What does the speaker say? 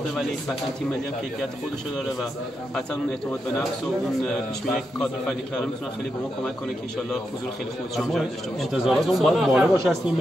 ولی قطعا تیم ملی هم کیفیت خودشو داره و قطعا اون اعتماد به نفس و اون پیش‌بینی که کادر فنی کردن می‌تونن خیلی به ما کمک کنه که ان شاءالله حضور خیلی خوبی جام جهانی داشته باشیم. انتظاراتمون باید بالا باشه از تیم.